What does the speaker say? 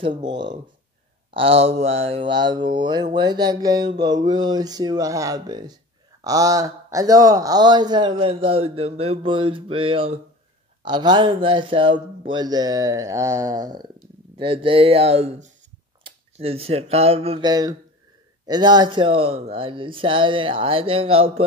Timberwolves. I hope I will win that game, but we will see what happens. I know I want to talk about the Meatballs video. I kind of messed up with the day of the Chicago game. It's not till I decided I think I'll put.